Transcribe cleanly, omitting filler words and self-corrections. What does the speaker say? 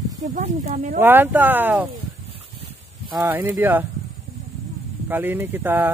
Cepat nih kamera. Mantap. Nah, ini dia. Kali ini kita